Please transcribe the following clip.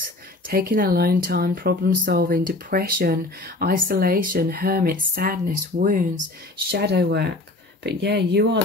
Taking alone time, problem solving, depression, isolation, hermit, sadness, wounds, shadow work. But yeah, you are.